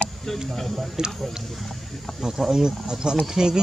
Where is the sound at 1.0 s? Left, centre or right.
Right.